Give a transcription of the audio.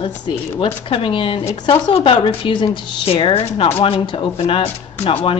Let's see what's coming in. It's also about refusing to share, not wanting to open up, not wanting.